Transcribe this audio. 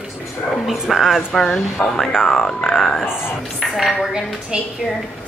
It makes my eyes burn. Oh my God, my eyes. So we're gonna take your